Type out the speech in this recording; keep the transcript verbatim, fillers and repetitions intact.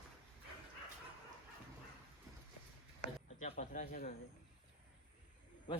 અચ્છા, પથરા છે ને?